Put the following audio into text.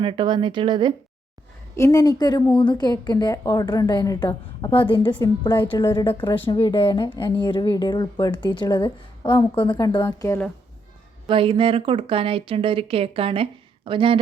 കേട്ടോ വന്നിട്ടുള്ളത്. ഇന്ന് എനിക്കൊരു 3 കേക്കിന്റെ ഓർഡർ ഉണ്ടായിരുന്നു കേട്ടോ. അപ്പോൾ അതിന്റെ സിമ്പിളായിട്ടുള്ളൊരു ഡെക്കറേഷൻ വീഡിയോയാണ് ഞാൻ ഈ ഒരു വീഡിയോയിൽ ഉൾപ്പെടുത്തിയിട്ടുള്ളത്. അപ്പോൾ നമുക്കൊന്ന് കണ്ടു നോക്കിയാലോ. വൈകുന്നേരം കൊടുക്കാനായിട്ടുണ്ട് ഒരു കേക്കാണ്. അപ്പോൾ ഞാൻ